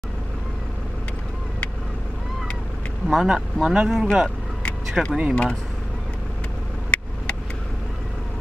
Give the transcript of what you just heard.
マナヅルが近くにいます。